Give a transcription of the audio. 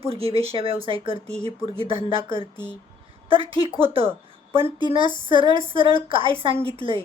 पुरगी वेश्या व्यवसाय करती, ही पुरगी धंदा करती, तर ठीक होतं. पण तिनं सरळ सरळ काय सांगितलंय?